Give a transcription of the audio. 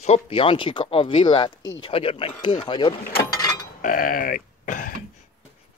Hopp, Jancsika, a villát így hagyod meg, kint hagyod. Ej.